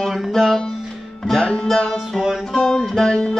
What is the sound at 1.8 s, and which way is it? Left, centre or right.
Music, centre.